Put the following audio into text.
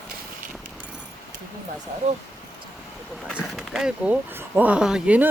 고구마사로, 자, 고구마사로 깔고, 와, 얘는.